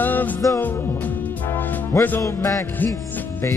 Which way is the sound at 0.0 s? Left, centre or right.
Left.